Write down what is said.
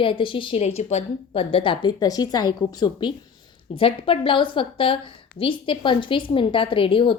आहे तशी शिलाईची पण पद्धत आपली तशीच आहे, खूप सोपी. झटपट ब्लाऊज फक्त 20 ते 25 मिनिटात रेडी होतो.